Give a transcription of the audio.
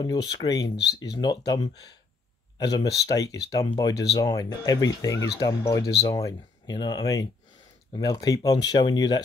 On your screens is not done as a mistake, it's done by design. Everything is done by design, you know what I mean? And they'll keep on showing you that.